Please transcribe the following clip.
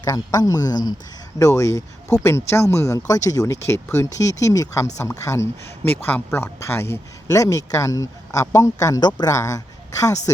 การตั้งเมือง โดยผู้เป็นเจ้าเมืองก็จะอยู่ในเขตพื้นที่ที่มีความสำคัญ มีความปลอดภัย และมีการป้องกันรบราข้าศึก